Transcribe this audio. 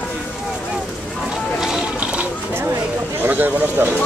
Hola, ¿qué hay? Buenas tardes.